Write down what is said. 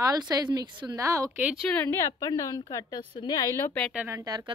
All size mix ఉందా? Okay, ఇది చూడండి, up and down cut వస్తుంది. ఐలో ప్యాటర్న్ అంటారు కదా.